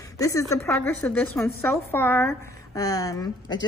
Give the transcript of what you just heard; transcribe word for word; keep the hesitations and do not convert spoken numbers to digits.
This is the progress of this one so far. Um, I just